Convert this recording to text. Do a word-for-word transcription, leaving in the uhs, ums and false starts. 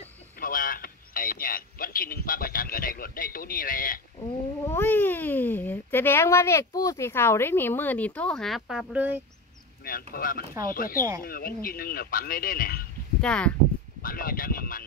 เพราะว่าไอ้เนี่ยวันที่หนึ่งปั๊บอาจารย์ก็ได้รถได้ตัวนี้แหละ โอ้ยแสดงว่าเลขปูสีเขาได้นี่มือนี่โทรหาปับเลย แม่นเพราะว่ามัน เข้าแท้ๆ เออวันที่หนึ่งเนี่ยฝันเลยได้เนี่ย จ้า ฝันแล้วอาจารย์มันมัน